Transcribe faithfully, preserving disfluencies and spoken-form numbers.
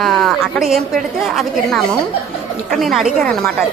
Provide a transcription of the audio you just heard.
అక్కడ ఏం పెడితే అవి తిన్నాము. ఇక్కడ నేను అడిగాను అనమాట.